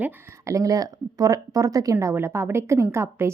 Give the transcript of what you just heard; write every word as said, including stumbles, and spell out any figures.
അല്ലെങ്കിൽ പുറ പുറത്തൊക്കെ ഉണ്ടാവുമല്ലോ, അപ്പോൾ അവിടെയൊക്കെ നിങ്ങൾക്ക് അപ്ലൈ.